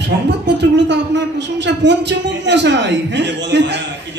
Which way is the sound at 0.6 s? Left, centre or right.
Right.